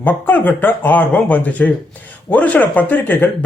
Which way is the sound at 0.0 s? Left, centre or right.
Left.